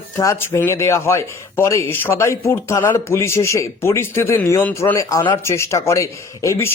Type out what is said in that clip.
কাঁচ ভেঙে দেওয়া হয়। পরে সদাইপুর থানার পুলিশ এসে পরিস্থিতি নিয়ন্ত্রণে আনার চেষ্টা করে। এ বিষয়ে।